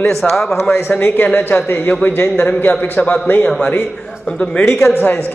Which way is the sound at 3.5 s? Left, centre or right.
Centre.